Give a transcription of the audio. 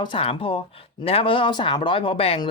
เอา3พอนะครับเอา300พอแบ่ง